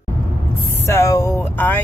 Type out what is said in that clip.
So I